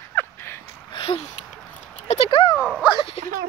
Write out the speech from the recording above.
It's a girl.